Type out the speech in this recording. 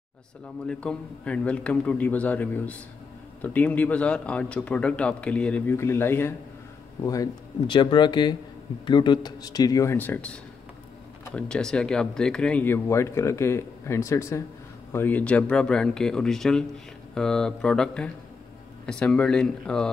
अस्सलाम वालेकुम and welcome to D Bazaar reviews. तो टीम डी बाज़ार आज जो प्रोडक्ट आपके लिए रिव्यू के लिए लाई है वो है जबरा के Bluetooth stereo handsets. और जैसे कि आप देख रहे हैं ये वाइट कलर के हैंडसेट्स हैं और ये जबरा ब्रांड के ओरिजिनल प्रोडक्ट हैं, असेंबल्ड इन।